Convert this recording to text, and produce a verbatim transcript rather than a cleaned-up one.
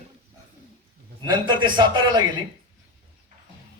नंतर ते साताऱ्याला गेले.